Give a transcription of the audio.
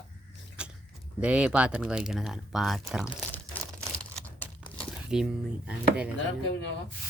ഇതേ പാത്രം കഴിക്കണ സാധനം, പാത്രം, വിമ്മ്, അങ്ങനത്തെ എല്ലാ സാധനവും.